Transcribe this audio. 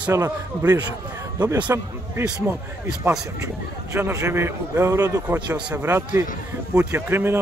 Sela bliže. Dobio sam pismo iz Pasjače. Žena živi u Beogradu, hoće da se vrati, put je kriminalan.